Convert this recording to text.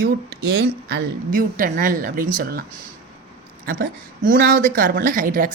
Butanal அப்படின்னு சொல்லலாம். அப்போ மூணாவது கார்பனில் ஹைட்ராக்சி.